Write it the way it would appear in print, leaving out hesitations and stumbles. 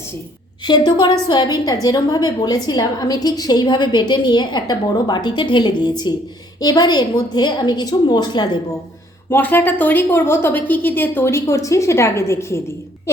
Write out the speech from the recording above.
সেদ্ধ করা সয়াবিনটা যেরমভাবে বলেছিলাম আমি ঠিক সেইভাবে বেটে নিয়ে একটা বড় বাটিতে ঢেলে দিয়েছি। এবার এর মধ্যে আমি কিছু মশলা দেব। মশলাটা তৈরি করব, তবে কি কি দিয়ে তৈরি করছি সেটা আগে দেখিয়ে দিই।